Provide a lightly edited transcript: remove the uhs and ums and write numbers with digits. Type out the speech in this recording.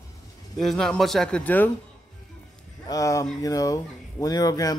There's not much I could do. You know, when Aerogram